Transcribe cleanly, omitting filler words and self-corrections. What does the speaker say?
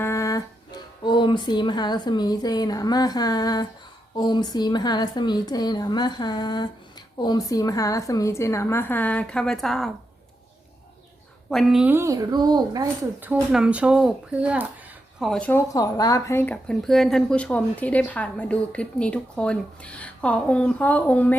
โอมศรีมหาลักษมีเจนะมหา โอมศรีมหาลักษมีเจนะมหา โอมศรีมหาลักษมีเจนะมหาข้าพเจ้า วันนี้ลูกได้จุดธูปนำโชคเพื่อขอโชคขอลาภให้กับเพื่อนๆท่านผู้ชมที่ได้ผ่านมาดูคลิปนี้ทุกคน ขอองค์พ่อองค์แม่